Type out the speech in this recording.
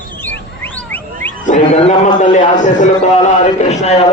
శ్రీ గంగమ్మ తల్లి ఆశీస్సులతో అలా హరికృష్ణ యాదవ్.